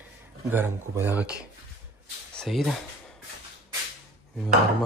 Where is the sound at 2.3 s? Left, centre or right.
Centre.